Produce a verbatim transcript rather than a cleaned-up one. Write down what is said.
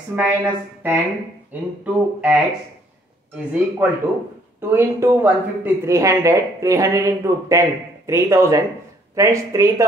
Minus ten into x is equal to two into one fifty three hundred, three hundred into ten three thousand. Friends, three thousand.